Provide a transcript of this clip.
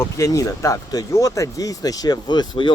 Піаніно. Так, Toyota дійсно ще в своєму.